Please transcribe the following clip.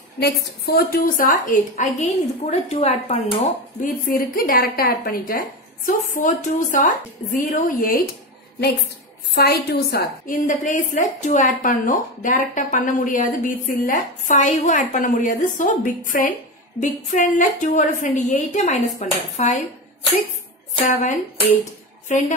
Next 4 2s are 8. Again இது கூட 2 add பண்ணணும். பீட்ஸ் இருக்கு, டைரக்டா ஆட் பண்ணிட்டேன். So 4 2s are 0 8. Next 5 2s are, இந்த பிளேஸ்ல 2 ஆட் பண்ணணும். டைரக்டா பண்ண முடியாது, பீட்ஸ் இல்ல. 5 ஆட் பண்ண முடியாது. So big friend, big ஃப்ரெண்ட்ல 2 ஓட ஃப்ரெண்ட் 8 மைனஸ் பண்றேன். 5 6 7 8. ஃப்ரெண்ட.